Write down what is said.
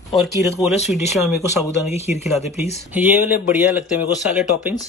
और कीरत को बोले स्वीडिश में मेरे को साबूदाने की खीर खिला दे प्लीज। ये वाले बढ़िया लगते हैं मेरे को सैलेड टॉपिंग्स।